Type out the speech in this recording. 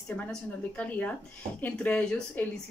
Sistema Nacional de Calidad, entre ellos el